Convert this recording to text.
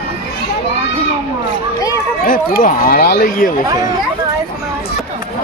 হ্যাঁ, পুরো আড়ালে গিয়ে বসে।